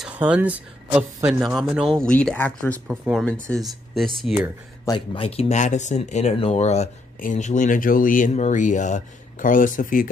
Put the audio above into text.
Tons of phenomenal lead actress performances this year, like Mikey Madison in Anora, Angelina Jolie in Maria, Karla Sofia.